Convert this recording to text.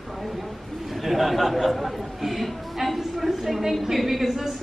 Cry now. I just want to say thank you because this